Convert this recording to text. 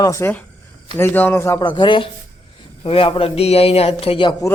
છે, લઈ જવાનો છે આપણા ઘરે. હવે આપણે ડી આવીને આજ થઈ ગયા પૂરા.